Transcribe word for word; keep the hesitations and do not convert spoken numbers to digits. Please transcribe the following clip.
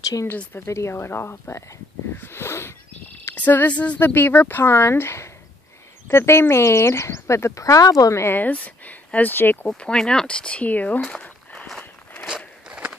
Changes the video at all, but so this is the beaver pond that they made, but the problem is, as Jake will point out to you,